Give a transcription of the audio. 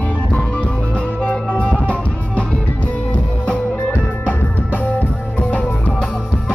(no speech)